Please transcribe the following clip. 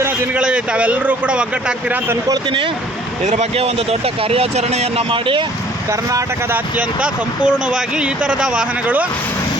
ದಿನಗಳಲ್ಲಿ ತಾವೆಲ್ಲರೂ ಕೂಡ ಒಗ್ಗಟ್ಟಾಗ್ತೀರಾ ಅಂತ ಅಂದ್ಕೊಳ್ತೀನಿ. ಇದ್ರ ಬಗ್ಗೆ ಒಂದು ದೊಡ್ಡ ಕಾರ್ಯಾಚರಣೆಯನ್ನು ಮಾಡಿ ಕರ್ನಾಟಕದಾದ್ಯಂತ ಸಂಪೂರ್ಣವಾಗಿ ಈ ಥರದ ವಾಹನಗಳು.